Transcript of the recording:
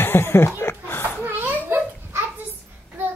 Look at this. Look.